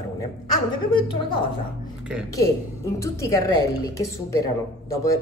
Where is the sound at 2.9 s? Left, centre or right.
Centre.